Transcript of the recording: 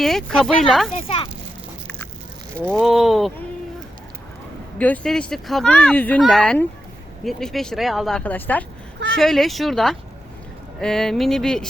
Kabıyla. Sese. Oo. Gösterişli kabı yüzünden 75 liraya aldı arkadaşlar. Şöyle şurada mini bir